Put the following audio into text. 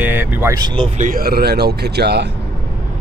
My wife's lovely Renault Kadjar.